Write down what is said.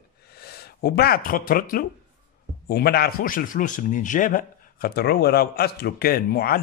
وبعد خطرت له وما نعرفوش الفلوس منين جابها، خاطر هو راهو أصله كان معلم.